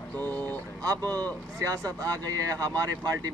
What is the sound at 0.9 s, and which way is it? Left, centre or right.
Speech, right.